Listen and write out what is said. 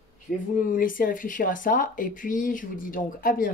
Je vais vous laisser réfléchir à ça et puis je vous dis donc à bientôt.